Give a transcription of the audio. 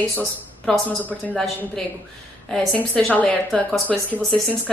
Suas próximas oportunidades de emprego. Sempre esteja alerta com as coisas que você se inscreve.